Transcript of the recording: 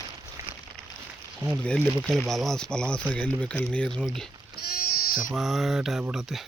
ನೋಡ್ರಿ, ಎಲ್ಲಿ ಬೇಕಲ್ಲಿ ಬಲವಾಸ ಪಲವಾಸಾಗಿ ಎಲ್ಲಿ ಬೇಕಲ್ಲಿ ನೀರು ನುಗ್ಗಿ ಚಪಾಟಿ ಆಗ್ಬಿಡತ್ತೆ.